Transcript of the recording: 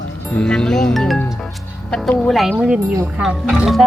กำลังเร่งอยู่ ประตูหลายหมื่นอยู่ค่ะ แล้วก็